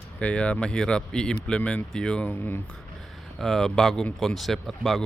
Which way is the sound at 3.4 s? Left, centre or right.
Centre.